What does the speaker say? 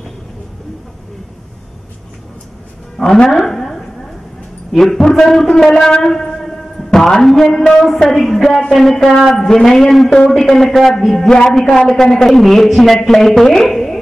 అవునా? ఎప్పుడు జరుగుతుంది అలా? బాల్యంలో సరిగ్గా కనుక వినయంతో కనుక విద్యాధికాలు కనుక నేర్చినట్లయితే.